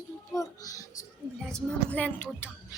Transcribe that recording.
Блять, ми глянь тут.